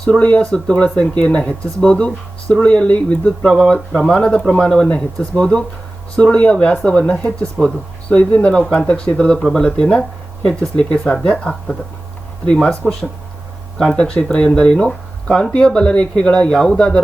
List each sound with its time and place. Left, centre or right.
0.0 s speech: centre
4.1 s speech: centre
13.7 s speech: centre